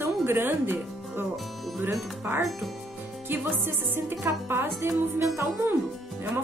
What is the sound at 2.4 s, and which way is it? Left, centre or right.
Speech, centre.